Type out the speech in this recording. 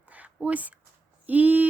Ось. І